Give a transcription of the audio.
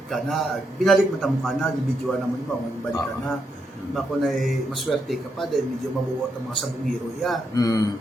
Kana, binalik man tamon kana, ginbidyohan namon imaw nga ginbalik kana. Makon hay maswerte ka pa dahil medyo mabuot ang mga sabungero iya.